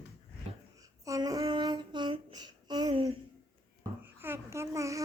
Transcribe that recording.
Sana amalkan. Hakka.